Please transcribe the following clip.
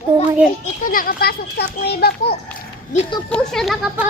Po ngayon. Ito nakapasok sa kuweba po. Dito po siya nakapasok.